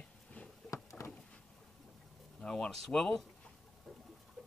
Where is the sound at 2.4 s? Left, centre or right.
Centre.